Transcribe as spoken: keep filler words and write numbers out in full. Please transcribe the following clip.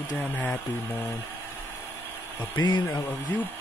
Damn happy, man. Of being, of, of you.